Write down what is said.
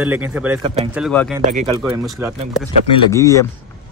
लेकिन इससे पहले इसका पंक्चर लगवा के ताकि कल को मुश्किल में स्टपनी लगी हुई है।